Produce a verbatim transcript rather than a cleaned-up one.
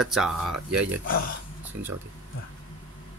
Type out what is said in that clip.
一紮嘢嘢清楚啲。